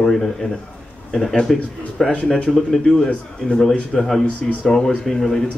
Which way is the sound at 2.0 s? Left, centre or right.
Centre.